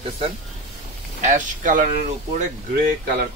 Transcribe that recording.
দেখতেছেন অ্যাশ কালারের উপরে গ্রে কালার।